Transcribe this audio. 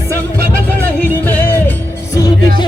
ಸಂಪದಗಳ ಹಿರಿಮೆ.